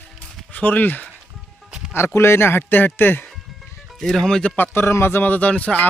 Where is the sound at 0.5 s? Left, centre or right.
Left.